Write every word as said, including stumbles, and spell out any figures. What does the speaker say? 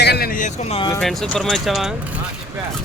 నేను చేసుకున్నా. మీ ఫ్రెండ్స్ పురమా ఇచ్చావా?